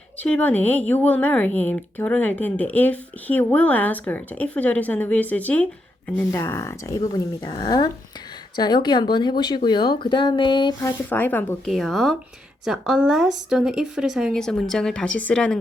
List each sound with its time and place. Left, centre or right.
0.2 s speech: centre